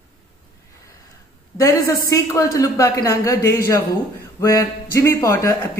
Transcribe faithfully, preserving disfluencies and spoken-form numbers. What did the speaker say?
There is a sequel to Look Back in Anger, Deja Vu, where Jimmy Potter appears.